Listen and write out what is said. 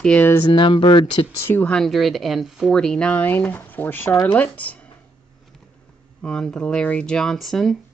Is numbered to 249 for Charlotte on the Larry Johnson.